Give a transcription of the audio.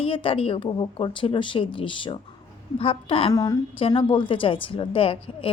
তাড়িয়ে উপভোগ করছিল সেই দৃশ্য। ভাবটা এমন যেন বলতে চাইছিল, দেখ।